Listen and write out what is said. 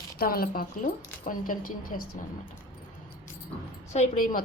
తమలపాకులు కొంచెం చించేస్తున్నాను అనమాట. సో ఇప్పుడు ఈ మొత్తం.